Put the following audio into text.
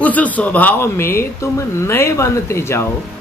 उस स्वभाव में तुम नए बनते जाओ।